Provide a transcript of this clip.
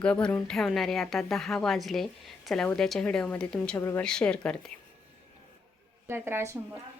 भरून ठेवणार आहे. आता 10 वाजले. चला, उद्याच्या व्हिडिओमध्ये तुमच्याबरोबर शेअर करते. तर 100.